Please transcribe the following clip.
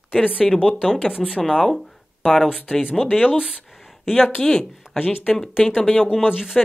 Terceiro botão, que é funcional para os três modelos. E aqui a gente tem também algumas diferenças.